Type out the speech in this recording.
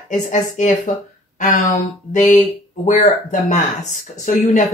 It's as if they wear the mask. So you never